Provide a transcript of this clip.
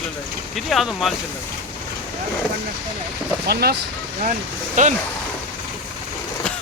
किती अजून माल शिल्लक? 50 टन.